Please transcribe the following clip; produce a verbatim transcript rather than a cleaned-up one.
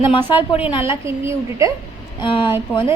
அந்த மசால் பொடியை நல்லா கிண்டி விட்டுட்டு இப்போ வந்து.